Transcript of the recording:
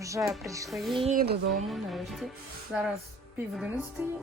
Вже прийшли додому нарешті. Зараз 10:30.